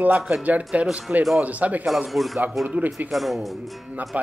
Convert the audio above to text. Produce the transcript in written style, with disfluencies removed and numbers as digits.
Placa de arteriosclerose, sabe aquelas a gordura que fica na parede?